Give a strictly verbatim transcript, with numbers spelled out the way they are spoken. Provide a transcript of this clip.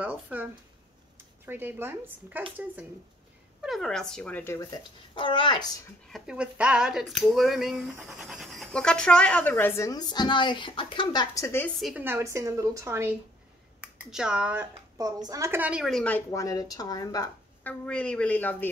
Well for three D blooms and coasters and whatever else you want to do with it. All right, I'm happy with that. It's blooming. Look, I try other resins and I, I come back to this, even though it's in the little tiny jar bottles, and I can only really make one at a time, but I really, really love the